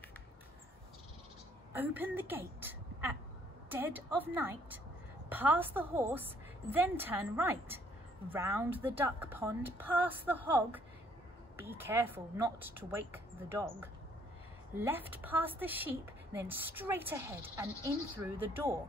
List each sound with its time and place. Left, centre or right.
1.7 s speech: centre
3.7 s speech: centre